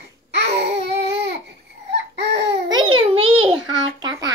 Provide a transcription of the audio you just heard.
What do you mean?